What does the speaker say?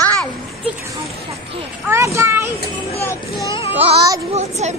दिखा सके। और गाइस देखिए, आज बहुत।